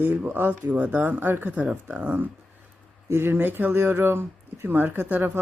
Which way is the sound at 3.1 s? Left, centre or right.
Right.